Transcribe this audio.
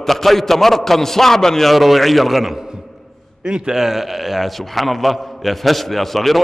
ارتقيت مرقا صعبا يا رويعي الغنم. انت يا سبحان الله يا فسل يا صغير.